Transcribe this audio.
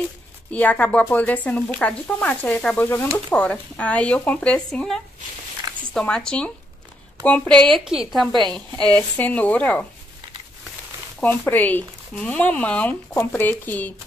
E acabou apodrecendo um bocado de tomate, aí acabou jogando fora. Aí eu comprei assim, né? Esses tomatinhos. Comprei aqui também, cenoura, ó. Comprei um mamão, comprei aqui.